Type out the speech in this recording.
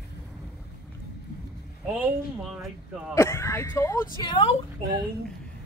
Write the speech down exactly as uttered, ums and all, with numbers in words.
Oh my God. I told you. Oh.